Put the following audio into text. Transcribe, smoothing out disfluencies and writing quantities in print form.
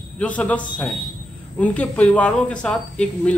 जो सदस्य हैं उनके परिवारों के साथ एक।